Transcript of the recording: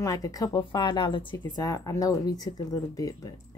Like a couple $5 tickets. I know we took a little bit, but.